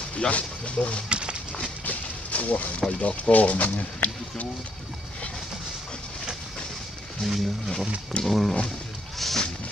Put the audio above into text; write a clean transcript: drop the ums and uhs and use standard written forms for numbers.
យ៉ា ដង វ៉ាបាយដល់កហ្នឹង ចូល នេះរំពងអស់។